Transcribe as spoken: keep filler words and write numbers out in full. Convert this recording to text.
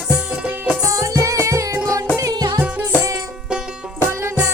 তুমি বলে মন নিয়াছিলে, বলো না।